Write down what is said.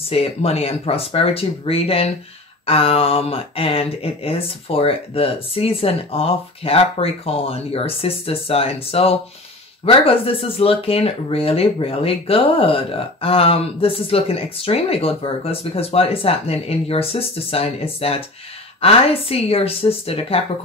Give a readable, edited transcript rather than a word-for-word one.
Money and prosperity reading. And it is for the season of Capricorn, your sister sign. So Virgos, this is looking really, really good. This is looking extremely good, Virgos, because what is happening in your sister sign is that I see your sister, the Capricorn,